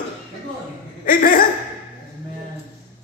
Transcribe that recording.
Amen? Amen.